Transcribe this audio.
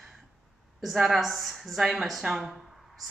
Zaraz zajmę się.